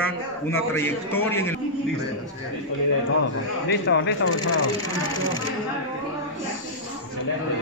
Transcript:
Una trayectoria en el... Listo. Listo, listo, Bolsonaro.